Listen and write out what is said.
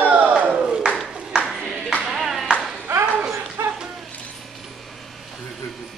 Say goodbye.